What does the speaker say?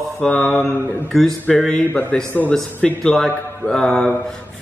Gooseberry, but there's still this fig-like